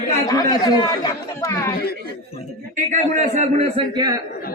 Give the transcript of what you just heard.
एका गुणाचो एका गुणासह गुणसंख्या.